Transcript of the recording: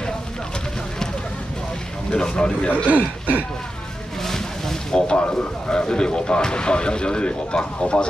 这两头你卖500了，哎，你卖500，两头养小你卖500，500。